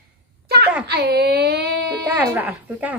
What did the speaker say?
จ้าเอ๋ ตุจ้าลูกหล่ะตุจ้า